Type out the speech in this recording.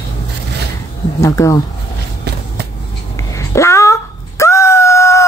老公，老公。